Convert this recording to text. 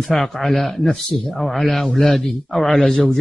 على نفسه أو على أولاده أو على زوجته.